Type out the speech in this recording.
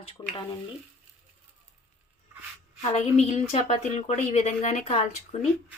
కాల్చుకుంటానండి. అలాగే మిగిలిన చపాతీలను కూడా ఈ విధంగానే కాల్చుకుని.